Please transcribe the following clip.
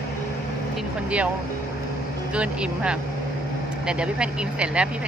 กินคนเดียว เกินอิ่มค่ะ แต่เดี๋ยวพี่แพทกินเสร็จแล้วพี่แพท